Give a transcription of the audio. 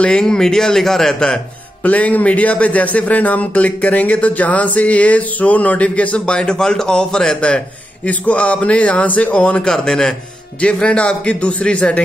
Playing media लिखा रहता है। प्लेइंग मीडिया पे जैसे फ्रेंड हम क्लिक करेंगे तो जहां से ये show notification by default off रहता है, इसको आपने यहां से ऑन कर देना है। ये फ्रेंड आपकी दूसरी सेटिंग।